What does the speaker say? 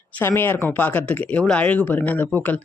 செமையாக இருக்கும் பார்க்கறதுக்கு. எவ்வளோ அழகு பாருங்கள் அந்த பூக்கள்.